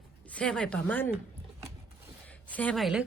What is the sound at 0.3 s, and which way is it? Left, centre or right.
Speech, centre.